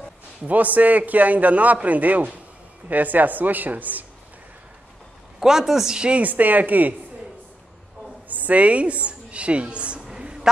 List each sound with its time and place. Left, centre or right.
0.5 s a man's voice: right
5.4 s a woman's voice: centre
5.9 s a woman's voice: centre
6.2 s a man's voice: right
8.3 s a woman's voice: right
10.2 s a sound: centre